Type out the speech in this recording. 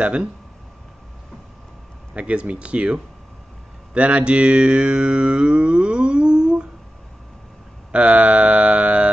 7. That gives me Q. Then I do